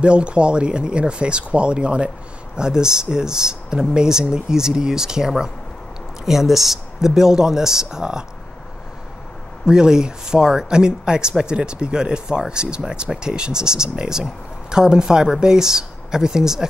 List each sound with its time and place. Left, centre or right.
0.0 s speech: right
9.7 s speech: centre